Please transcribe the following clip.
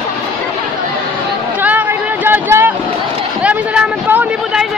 Tsaka kay Kuya Jojo. Maraming salamat po. Hindi po tayo sa